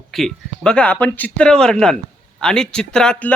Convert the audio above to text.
Okay, बघा, आपण चित्रवर्णन आणि चित्रातलं.